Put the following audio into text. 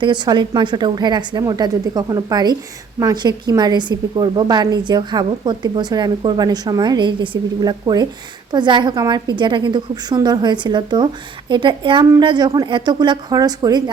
থেকে সলিড মাংসটা উঠাই রাখছিলাম, ওটা যদি কখনো পারি মাংসের কিমা রেসিপি করব বা নিজেও খাবো। প্রতি বছরে আমি কোরবানির সময় এই রেসিপিগুলো করে। তো যাই হোক, আমার পিৎজাটা কিন্তু খুব সুন্দর হয়েছিল। তো এটা আমরা যখন এতগুলা খরচ করি,